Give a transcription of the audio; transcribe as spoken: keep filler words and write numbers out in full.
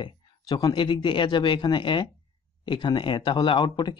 যখন এদিক দিয়ে এ যাবে, এখানে এ, এখানে এ, তাহলে আউটপুটে।